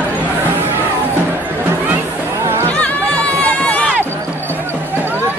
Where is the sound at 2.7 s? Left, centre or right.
Centre.